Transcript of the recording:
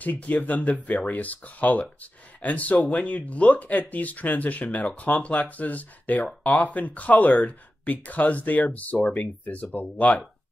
to give them the various colors. And so when you look at these transition metal complexes, they are often colored because they are absorbing visible light.